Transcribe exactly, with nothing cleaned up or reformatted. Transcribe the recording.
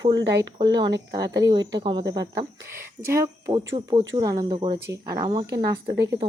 ফুল diet করলে অনেক তাড়াতাড়ি ওয়েটটা কমাতে পারতাম। যাই হোক, প্রচুর প্রচুর আনন্দ করেছি। আর আমাকে নাচতে দেখে।